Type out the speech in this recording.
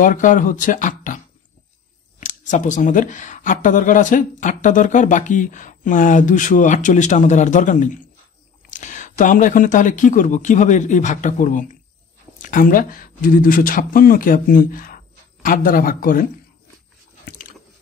দরকার হচ্ছে 8টা। সাপোজ আমাদের 8টা দরকার আছে, 8টা দরকার, বাকি 248টা আমাদের আর দরকার নেই। তো আমরা এখানে তাহলে কি করব, কিভাবে এই ভাগটা করব? আমরা যদি 256কে আপনি 8 দ্বারা ভাগ করেন,